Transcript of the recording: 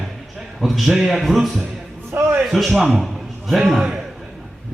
Odgrzeję, jak wrócę. Cóż, mamo, żegnaj.